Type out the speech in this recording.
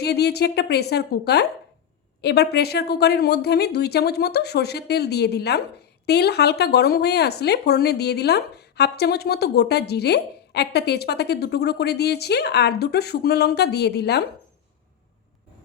দিয়ে দিয়েছি একটা প্রেসার কুকার। এবার প্রেসার কুকারের মধ্যে আমি 2 চামচ মতো সর্ষের তেল দিয়ে দিলাম। তেল হালকা গরম হয়ে আসলে ফোড়নে দিয়ে দিলাম হাফ চামচ মতো গোটা জিরে, একটা তেজপাতাকে দুটুকরো করে দিয়েছি আর দুটো শুকনো লঙ্কা দিয়ে দিলাম।